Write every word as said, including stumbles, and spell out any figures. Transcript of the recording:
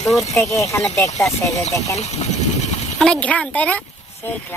দূর থেকে এখানে দেখতাছে যে দেখেন। অনেক ঘ্রাণ, তাই না? সেই।